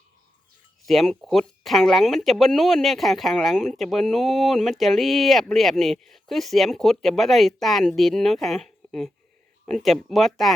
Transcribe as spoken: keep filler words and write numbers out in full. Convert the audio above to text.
เสียมขุดข้างหลังมันจะบ่นูนเนี่ยค่ะข้างหลังมันจะบ่นูนมันจะเรียบเรียบนี่ คือเสียมขุดจะบ่ได้ต้านดินเนาะค่ะ มันจะบ่ต้าน